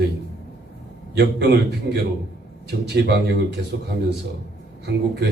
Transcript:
역병을 핑계로 정치 방역을 계속하면서 한국교회.